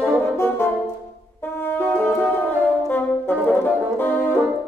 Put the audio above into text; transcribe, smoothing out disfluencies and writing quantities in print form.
(no speech)